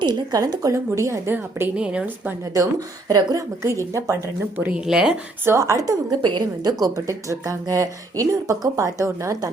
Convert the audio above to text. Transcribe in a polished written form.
கலந்து கொள்ள முடியாது அப்படின்னு அனௌன்ஸ் பண்ணதும் ரகுராமுக்கு என்ன பண்றேன்னு புரியல. ஸோ அடுத்தவங்க பேரை வந்து கூப்பிட்டுட்டு இருக்காங்க. இன்னொரு பக்கம் பார்த்தோம்னா.